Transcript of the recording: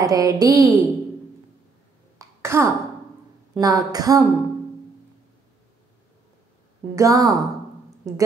കരടി. ഖ നഖം. ഗ.